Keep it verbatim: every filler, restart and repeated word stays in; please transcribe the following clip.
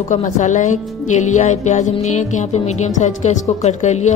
का मसाला है ये लिया है। प्याज हमने एक यहाँ पे मीडियम साइज का इसको कट कर लिया।